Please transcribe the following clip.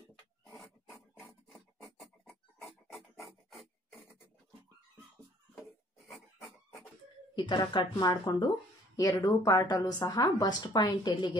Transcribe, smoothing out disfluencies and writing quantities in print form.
ಈ ಥರ ಕಟ್ ಮಾಡಿಕೊಂಡು ಎರಡೂ ಪಾರ್ಟಲ್ಲೂ ಸಹ ಬಸ್ಟ್ ಪಾಯಿಂಟ್ ಎಲ್ಲಿಗೆ.